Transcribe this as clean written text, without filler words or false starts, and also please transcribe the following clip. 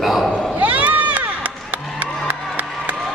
About.